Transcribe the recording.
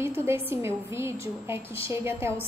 O intuito desse meu vídeo é que chegue até os